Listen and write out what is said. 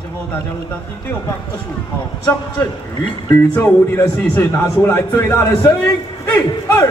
之后，大家入到第6棒25号张振宇，宇宙无敌的气势拿出来，最大的声音，1、2。